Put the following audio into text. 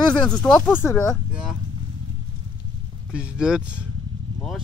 Det er en så stor bus, det der. Ja. Пиздец.